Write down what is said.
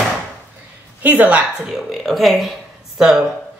He's a lot to deal with, okay? So.